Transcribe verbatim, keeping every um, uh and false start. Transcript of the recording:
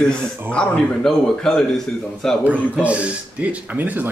This, I don't even know what color this is on top. What would you call this? Stitch. I mean, this is like.